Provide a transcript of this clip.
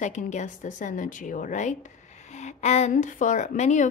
Second guess this energy, all right? And for many of